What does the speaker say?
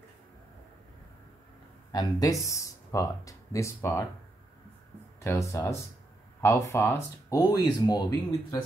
And this part tells us how fast O is moving with